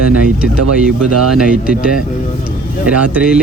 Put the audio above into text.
നൈറ്റത്തെ vibe ഇതാ. നൈറ്റിത്തെ രാത്രിയിൽ.